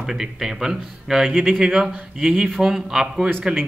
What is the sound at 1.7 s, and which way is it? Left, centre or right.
Speech, centre.